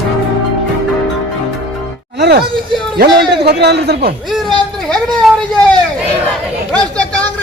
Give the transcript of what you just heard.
ಅಣ್ಣಾರ, ಎಲ್ಲ ಹೊಂಟ್ರದ್ ಗೊತ್ತಿಲ್ಲ ಅಲ್ರಿ ಸ್ವಲ್ಪ. ವೀರೇಂದ್ರ ಹೆಗ್ಗಡೆ ಅವರಿಗೆ, ಭ್ರಷ್ಟ ಕಾಂಗ್ರೆಸ್.